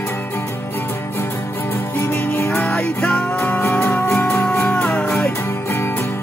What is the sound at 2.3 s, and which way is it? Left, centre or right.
Music, left.